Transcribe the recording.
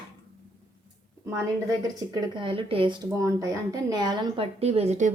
మన ఇంటి దగ్గర చిక్కుడుకాయలు టేస్ట్ బాగుంటాయి. అంటే నేలను బట్టి వెజిటేబుల్.